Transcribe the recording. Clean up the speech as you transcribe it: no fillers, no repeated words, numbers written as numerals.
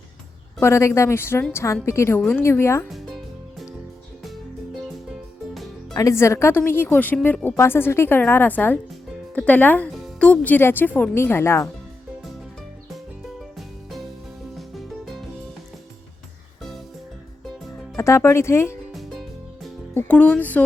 परत एकदा मिश्रण छानपैकी ढवळून घेऊया. आणि जर का तुम्ही ही कोशिंबीर उपासासाठी करणार असाल तर त्याला तूप जिऱ्याची फोडणी घाला. आता आपण इथे उकळून.